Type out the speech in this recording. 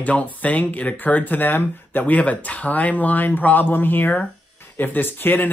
Don't think it occurred to them that we have a timeline problem here. If this kid and